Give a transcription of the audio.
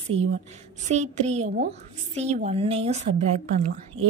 C1. C3யவும் C1ஐயும் subtract பண்ணலாம்.